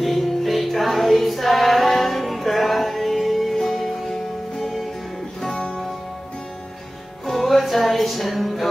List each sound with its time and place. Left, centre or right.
0.0 s music: centre
5.4 s music: centre
7.2 s music: centre